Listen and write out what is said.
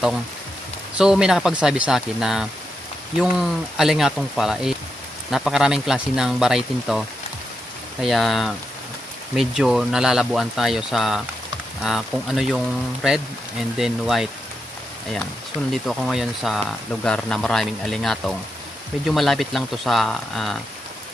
So may nakapagsabi sa akin na yung alingatong pala eh napakaraming klase ng variety nito. Kaya medyo nalalabuan tayo sa kung ano yung red and then white. Ayan. So nandito ako ngayon sa lugar na maraming alingatong. Medyo malapit lang to sa